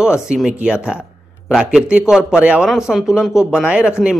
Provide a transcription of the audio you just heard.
में किया था। प्राकृतिक और पर्यावरण संतुलन को बनाए रखने।